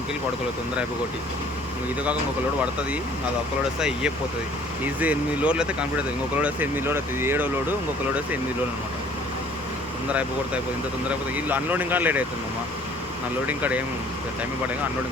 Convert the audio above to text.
వెళ్ళి పడుకోలేదు, తొందర అయిపోగొట్టి. ఇది కాక ఇంకొక లోడ్ పడుతుంది, అది ఒక్క లోడ్ వస్తే అయ్యే పోతుంది. ఈజీ 8 లోడ్లు అయితే కంప్లీట్ అవుతుంది. ఇంకొక లోడ్ వస్తే 8 లోడ్ అవుతుంది. ఏడో లోడు, ఇంకొక లోడ్ వస్తే 8 లోడ్ అనమాట. తొందర అయిపోకొడితే అయిపోతుంది. ఇంత తొందర అయిపోతుంది. వీళ్ళు అన్లోడింగ్ కాడ లేట్ అవుతుంది అమ్మ. నా లోడింగ్ కాడ ఏం టైం పడగా అన్లోడింగ్.